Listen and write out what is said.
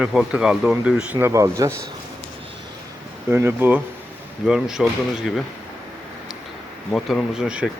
Manifoldu kaldı. Onu da üstüne bağlayacağız. Önü bu. Görmüş olduğunuz gibi motorumuzun şekli.